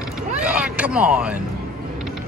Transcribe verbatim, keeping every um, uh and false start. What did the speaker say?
Oh, come on.